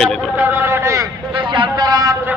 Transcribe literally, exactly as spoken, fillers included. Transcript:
Shantaram.